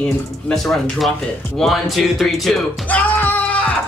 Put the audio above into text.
And mess around and drop it. 1, 2, 3, 2. Ah!